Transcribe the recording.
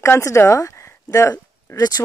Consider the ritual.